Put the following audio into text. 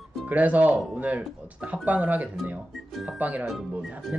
그래서 오늘 어쨌든 합방을 하게 됐네요. 합방이라 해도 뭐.